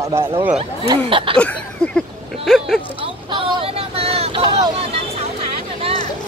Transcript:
Đại luôn rồi. Ông bầu đó mà, bầu 5-6 tháng rồi đó.